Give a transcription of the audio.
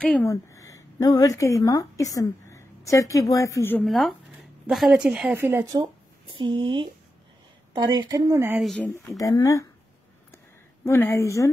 نوع الكلمة اسم، تركيبها في جملة: دخلت الحافلة في طريق منعرج. إذن منعرج.